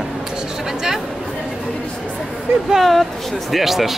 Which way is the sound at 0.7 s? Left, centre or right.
Centre.